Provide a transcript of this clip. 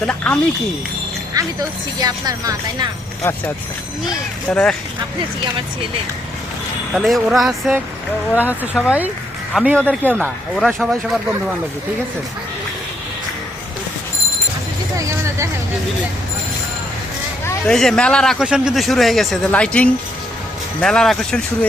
তাহলে আমি কি? আমি তো হচ্ছি কি আপনার মা, তাই না? আচ্ছা আচ্ছা, তাহলে আপনি হচ্ছে কি আমার ছেলে। তাহলে ওরা হচ্ছে সবাই, আমি ওদের কেউ না, ওরা সবাই সবার বন্ধু বান্ধবী, ঠিক আছে? আপনি পিছনে ক্যামেরা দেখেন। তো এই যে মেলার আকর্ষণ কিন্তু শুরু হয়ে গেছে, যে লাইটিং, মেলার আকর্ষণ শুরু।